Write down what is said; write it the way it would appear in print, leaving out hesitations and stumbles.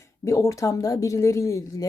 Bir ortamda birileriyle ilgili.